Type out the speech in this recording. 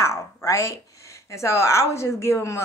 Right? And so I would just give them